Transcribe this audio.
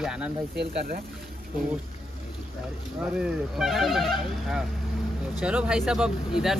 आनंद भाई सेल कर रहे हैं। तो अरे हाँ, तो चलो भाई सब अब इधर।